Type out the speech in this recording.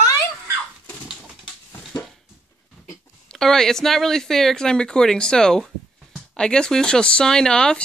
All right, it's not really fair because I'm recording, so I guess we shall sign off.